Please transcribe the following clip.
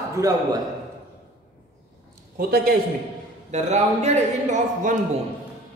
जुड़ा हुआ है। होता क्या इसमें, the rounded end of one bone।